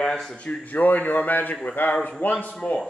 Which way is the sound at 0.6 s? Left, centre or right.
Left.